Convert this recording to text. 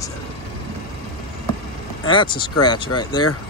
That's a scratch right there.